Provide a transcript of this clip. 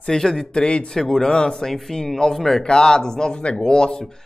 Seja de trade, segurança, enfim, novos mercados, novos negócios.